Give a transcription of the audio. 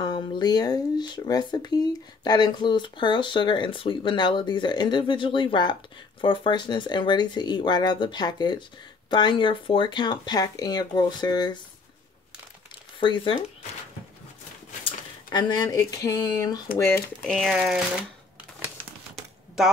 Liege recipe that includes pearl sugar and sweet vanilla. These are individually wrapped for freshness and ready to eat right out of the package. Find your 4-count pack in your grocer's freezer. And then it came with an